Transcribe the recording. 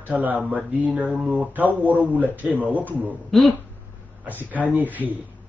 Tala Madina moo 70 teema wo tumoo. A si kaaɲee fee.